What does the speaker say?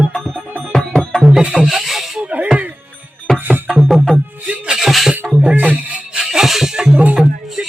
இந்த புகழ், இந்த புகழ்.